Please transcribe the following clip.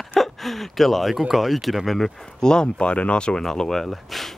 Kela ei kukaan ikinä mennyt lampaiden asuinalueelle.